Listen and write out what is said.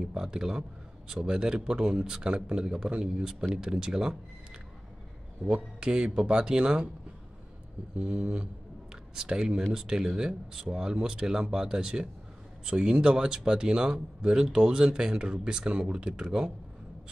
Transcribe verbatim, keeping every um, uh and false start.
பார்த்துக்கலாம். So weather report once connect பண்ணதுக்கப்புறம் நீங்கள் யூஸ் பண்ணி தெரிஞ்சுக்கலாம். ஓகே, இப்போ பார்த்தீங்கன்னா style menu style இது. ஸோ ஆல்மோஸ்ட் எல்லாம் பார்த்தாச்சு. ஸோ இந்த வாட்ச் பார்த்தீங்கன்னா வெறும் thousand five hundred ருபீஸ்க்கு நம்ம கொடுத்துட்ருக்கோம்.